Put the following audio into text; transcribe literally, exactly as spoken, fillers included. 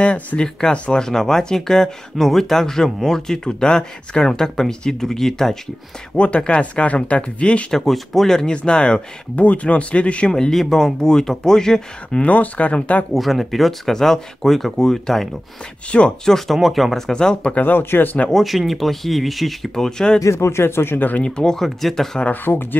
Слегка сложноватенькая, но вы также можете туда, скажем так, поместить другие тачки. Вот такая, скажем так, вещь, такой спойлер, не знаю, будет ли он в следующем, либо он будет попозже, но, скажем так, уже наперед сказал кое-какую тайну. Все, все, что мог, я вам рассказал, показал честно, очень неплохие вещички получаются. Где-то получается очень даже неплохо, где-то хорошо, где-то